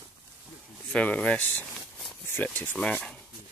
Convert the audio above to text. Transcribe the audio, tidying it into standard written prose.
Thermarest reflective mat.